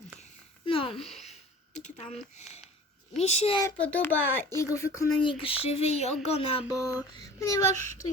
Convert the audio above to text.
No, jakie tam. Mi się podoba jego wykonanie grzywy i ogona, ponieważ to